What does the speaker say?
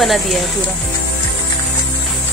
बना दिया है पूरा।